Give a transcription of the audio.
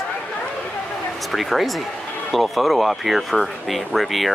It's pretty crazy. Little photo op here for the Riviera.